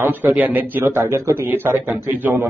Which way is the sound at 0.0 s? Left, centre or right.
Right.